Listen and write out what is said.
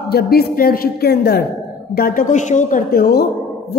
जब भी स्प्रेडशीट के अंदर डाटा को शो करते हो।